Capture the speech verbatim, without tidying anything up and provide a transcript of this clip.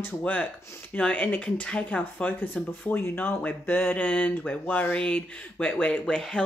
To work, you know, and it can take our focus, and before you know it, we're burdened, we're worried, we're, we're, we're held.